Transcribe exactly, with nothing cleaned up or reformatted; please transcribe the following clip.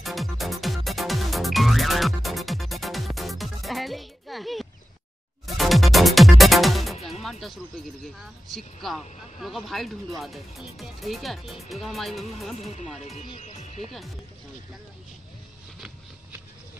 हमारे दस रुपए गिर गए सिक्का, लोग भाई ढूंढवा दे। ठीक है, ठीक है, हमारी मम्मी हमें बहुत मारेगी। ठीक है।